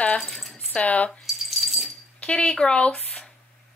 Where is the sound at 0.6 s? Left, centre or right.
Left.